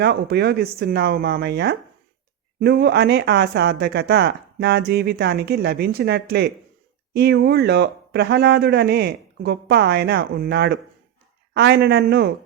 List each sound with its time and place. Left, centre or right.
0.0 s speech: right